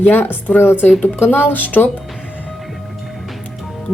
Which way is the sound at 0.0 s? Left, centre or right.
Left.